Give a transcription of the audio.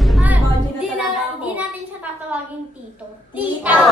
Hindi natin siya tatawagin tito. Tita!